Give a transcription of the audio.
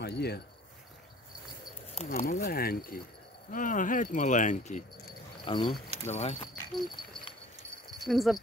А, є. А, маленький. А, геть маленький. А ну, давай. Він.